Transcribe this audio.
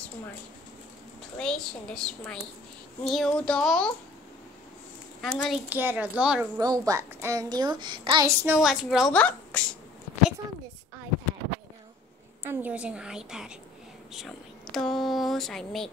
This is my place and this is my new doll. I'm gonna get a lot of Robux, and you guys know what's Robux? It's on this iPad right now. I'm using an iPad. So my dolls, I make.